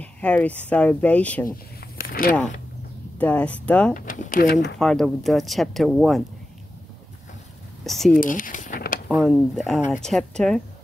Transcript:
Harry's salvation. Yeah, that's the end part of the chapter 1. See you on chapter.